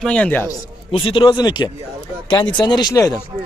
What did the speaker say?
O'tmagan deyapsiz. Усилитель o'ziniki. Konditsioner ishlaydi.